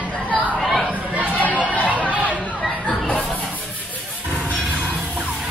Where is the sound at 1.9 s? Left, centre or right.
Right.